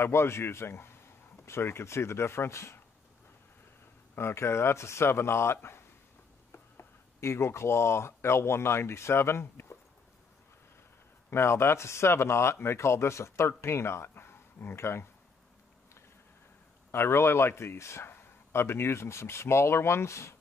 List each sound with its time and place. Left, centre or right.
0.0 s speech: left
4.1 s speech: left
11.2 s speech: left
16.9 s speech: left